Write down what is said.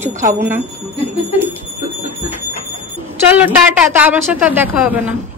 কিছু খাবো না। চলো টাটা, তা আমার সাথে আর দেখা হবে না।